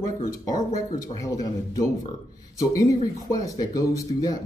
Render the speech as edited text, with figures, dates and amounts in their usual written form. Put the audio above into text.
Records, our records are held down in Dover. So any request that goes through that.